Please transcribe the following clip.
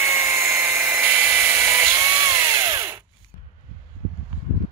(no speech)